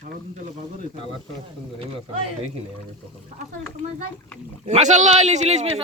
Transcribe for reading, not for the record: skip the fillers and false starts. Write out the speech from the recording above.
মাশাআল্লাহ, ইলিশ ইলিশ।